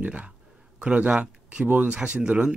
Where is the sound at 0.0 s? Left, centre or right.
Right.